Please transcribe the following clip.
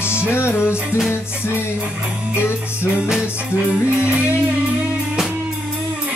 Shadows dancing, it's a mystery.